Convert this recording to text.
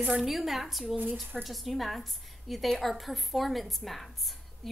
These are new mats. You will need to purchase new mats. They are performance mats.